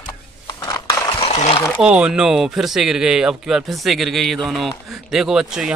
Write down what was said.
चलो चलो, oh no, फिर से गिर गए, अब की बार फिर से गिर गई ये दोनों। देखो बच्चों।